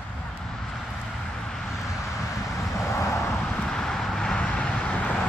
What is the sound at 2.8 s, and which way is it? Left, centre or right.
Vehicle, left.